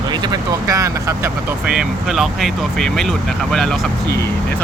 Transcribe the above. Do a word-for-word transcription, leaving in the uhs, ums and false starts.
ตัวนี้จะเป็นตัวก้านนะครับจับกับตัวเฟรมเพื่อล็อกให้ตัวเฟรมไม่หลุดนะครับ เวลาเราขับขี่ใน